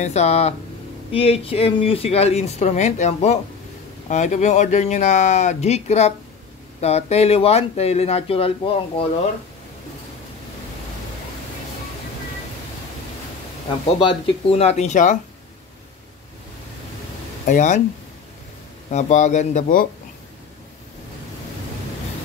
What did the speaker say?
Sa EHM Musical Instrument. Ayan po. Ito po yung order nyo na J-Craft Tele 1, Tele Natural po ang color. Ayan po, body check po natin siya. Ayan. Napakaganda po.